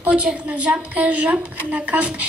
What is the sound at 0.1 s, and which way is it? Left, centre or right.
A woman's voice, right.